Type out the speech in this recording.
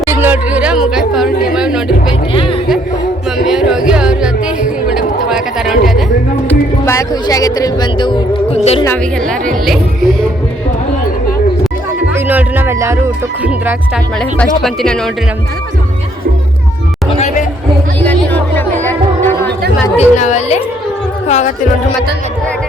ಈಗ ನೋಡ್ರಿ, ಇವ್ರ ಮುಗಳಪ್ಪ ಅವ್ರ ಟೀಮ್ ನೋಡಿರ್ಬೇಕು. ಮಮ್ಮಿಯವ್ರು ಹೋಗಿ ಅವ್ರ ಜೊತೆ ವಿಡಿಯೋ ತಗೊಳಕತ್ತಾರ ನೋಡ್ರಿ. ಅದ ಭಾಳ ಖುಷಿ ಆಗೈತ್ರಿ ಇಲ್ಲಿ ಬಂದು ಕುಂದರು ನಾವೀಗ ಎಲ್ಲಾರು ಇಲ್ಲಿ. ಈಗ ನೋಡ್ರಿ, ನಾವೆಲ್ಲರೂ ಊಟಕ್ಕೆ ಕುಂದ್ರಾಕ ಸ್ಟಾರ್ಟ್ ಮಾಡಿ ಫಸ್ಟ್ ಬಂತಿನ ನೋಡ್ರಿ ನಮ್ದು. ಈಗ ನೋಡ್ರಿ, ನಾವೆಲ್ಲರೂ ಊಟ ಮತ್ತೆ ಈಗ ನಾವಲ್ಲಿ ಹೋಗತ್ತೀವಿ ನೋಡ್ರಿ. ಮತ್ತೊಂದು.